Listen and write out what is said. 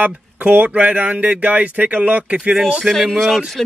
Caught red-handed, guys. Take a look if you're in Slimming World.